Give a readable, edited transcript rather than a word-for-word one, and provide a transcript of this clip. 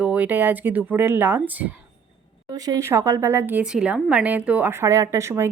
তো এটাই আজকে দুপুরের লাঞ্চ। তো সেই সকালবেলা গিয়েছিলাম, মানে তো 8:30টার সময়।